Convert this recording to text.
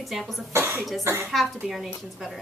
Examples of patriotism would have to be our nation's veterans.